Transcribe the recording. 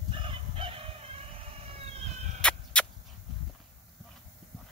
(no speech)